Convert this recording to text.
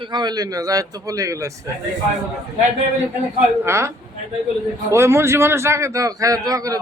খাওয়াইলি না, যাই তো পলে গেল আজকে। হ্যাঁ, ওই মুন্সি মানুষ আগে দাও, খাই দোয়া করে।